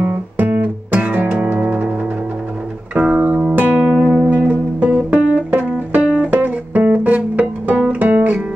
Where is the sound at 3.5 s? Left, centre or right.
Right.